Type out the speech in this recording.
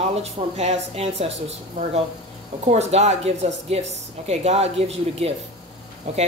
Knowledge from past ancestors, Virgo. Of course, God gives us gifts. Okay, God gives you the gift. Okay.